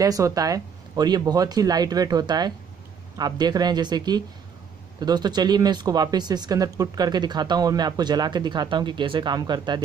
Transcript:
Less होता है और ये बहुत ही लाइट वेट होता है, आप देख रहे हैं जैसे कि। तो दोस्तों चलिए मैं इसको वापस से इसके अंदर पुट करके दिखाता हूँ और मैं आपको जला के दिखाता हूँ कि कैसे काम करता है।